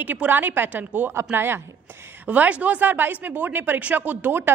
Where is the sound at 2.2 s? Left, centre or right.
Right.